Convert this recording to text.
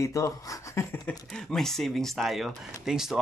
Dito, may savings tayo thanks to